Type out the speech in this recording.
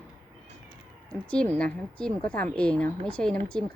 น้ำจิ้มนะน้ำจิ้มก็ทำเองนะไม่ใช่น้ำจิ้ม